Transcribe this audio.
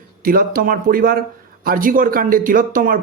তিলোত্তমার পরিবার। আরজিকর কাণ্ডে তিলোত্তমার।